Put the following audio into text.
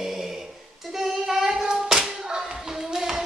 Today I don't feel like doing.